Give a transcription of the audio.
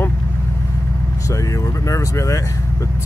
So yeah, we're a bit nervous about that, but